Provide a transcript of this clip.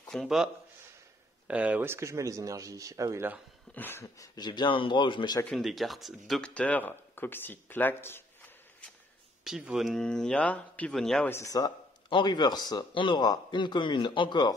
Combat. Où est-ce que je mets les énergies? Ah oui, là. J'ai bien un endroit où je mets chacune des cartes. Docteur, Coxyclac, Pivonia, ouais c'est ça. En reverse, on aura une commune encore.